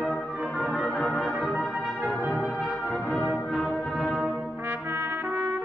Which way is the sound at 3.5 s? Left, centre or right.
Centre.